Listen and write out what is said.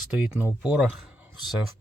Стоїть на упорах, все в